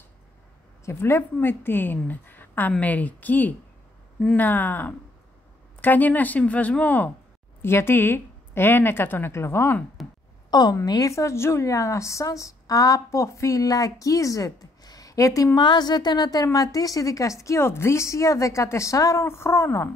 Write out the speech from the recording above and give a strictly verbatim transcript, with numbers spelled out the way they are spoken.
Και βλέπουμε την Αμερική να κάνει ένα συμβιβασμό. Γιατί ένεκα των εκλογών ο μύθος Τζούλιαν Ασάνζ αποφυλακίζεται. Ετοιμάζεται να τερματίσει δικαστική οδύσσεια δεκατεσσάρων χρόνων.